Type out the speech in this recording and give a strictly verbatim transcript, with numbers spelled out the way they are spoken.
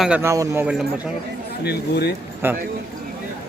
सांगा नाव आणि mobile number सांगा. सुनील गोरे. हां.